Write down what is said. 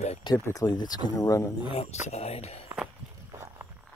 Typically that's going to run on the outside.